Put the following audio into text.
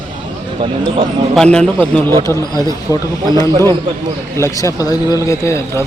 12, 13. 12, 13 లీటర్లు. అది పూటకు 12, 1,15,000కి అయితే.